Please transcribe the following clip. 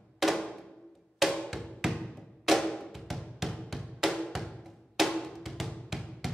(no speech)